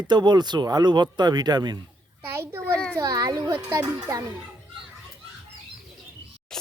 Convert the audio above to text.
তো বলছো আলু ভর্তা ভিটামিন। তাই তো বলছো আলু ভর্তা ভিটামিন।